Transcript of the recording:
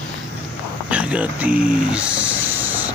I got these.